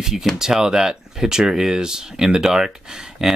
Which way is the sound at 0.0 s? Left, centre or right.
Centre.